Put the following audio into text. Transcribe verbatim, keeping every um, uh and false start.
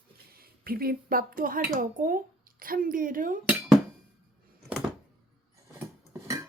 비빔밥도 하려고 참기름.